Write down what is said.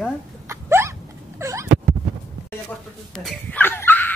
Ya corto.